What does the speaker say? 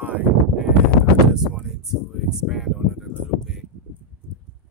And I just wanted to expand on it a little bit.